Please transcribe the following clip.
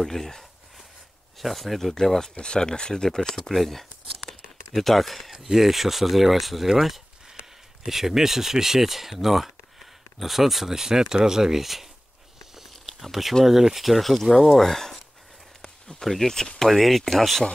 Выглядит. Сейчас найду для вас специально следы преступления. Итак, ей еще созревать, созревать. Еще месяц висеть, но на солнце начинает розоветь. А почему я говорю 400-граммовая? Придется поверить на слово.